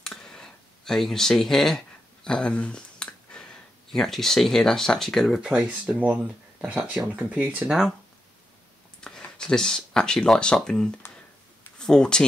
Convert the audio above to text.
You can see here, you can actually see here that's actually going to replace the one that's actually on the computer now. So this actually lights up in 14